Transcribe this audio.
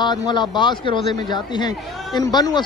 मौला अब्बास के रोज़े में जाती हैं। इन बनु।